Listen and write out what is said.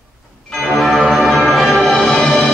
(no speech)